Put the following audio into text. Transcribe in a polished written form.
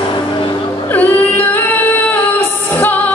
Le.